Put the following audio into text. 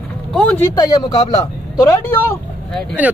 कौन जीतता है ये मुकाबला। तो रेडी हो?